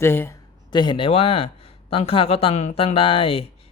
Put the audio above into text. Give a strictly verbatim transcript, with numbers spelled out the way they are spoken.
จะจะเห็นได้ว่าตั้งค่าก็ตั้งตั้งได้